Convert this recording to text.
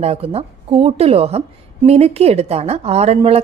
ഉണ്ടാക്കുന്ന കൂട്ടുലോഹം മിനുക്കിയെടുത്താണ് ആറന്മുള.